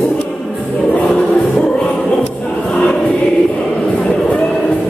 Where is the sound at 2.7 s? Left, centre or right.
Centre.